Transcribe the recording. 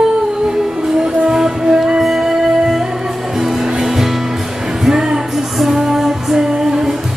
Hold our breath, practice our death.